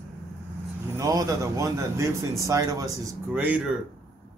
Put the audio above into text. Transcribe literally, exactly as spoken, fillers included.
You know that the one that lives inside of us is greater.